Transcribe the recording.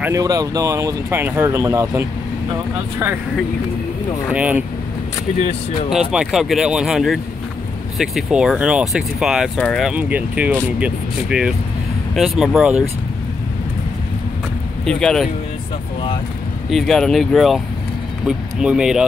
I knew what I was doing. I wasn't trying to hurt him or nothing. No, I was trying to hurt you. You know. And we do this shit a lot. That's my Cub Cadet 100. 64, or no, 65, sorry. I'm getting two of them getting confused. This is my brother's. He's got a do this stuff a lot. He's got a new grill we made up.